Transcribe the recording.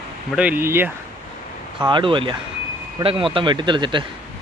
ഇവിടെ വലിയ കാട് പോലെയാണ്. ഇവിടെയൊക്കെ മൊത്തം വെട്ടിത്തെളിച്ചിട്ട്.